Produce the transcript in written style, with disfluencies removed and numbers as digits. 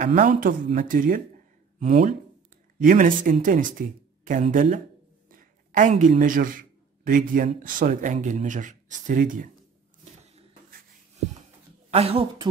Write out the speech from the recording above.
Amount of material mole, luminous intensity candela, angle measure radian, solid angle measure steradian. I hope to.